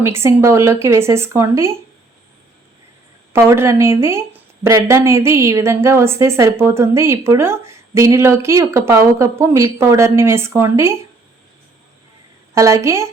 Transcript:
Mixing బౌల్లోకి వేసేసుకోండి. Powder అనేది, బ్రెడ్ అనేది ఈ విధంగా వస్తే సరిపోతుంది. ఇప్పుడు దీనిలోకి ఒక పావు కప్పు మిల్క్ పౌడర్ని వేసుకోండి. అలాగే.